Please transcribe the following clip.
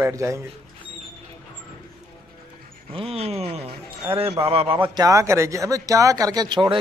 बैठ जाएंगे। अरे बाबा बाबा क्या करेगी, अबे क्या करके छोड़ेगी।